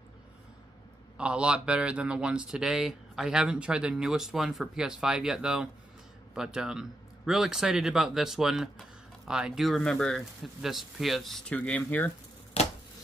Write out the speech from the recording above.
A lot better than the ones today. I haven't tried the newest one for PS5 yet though, but real excited about this one. I do remember this PS2 game here.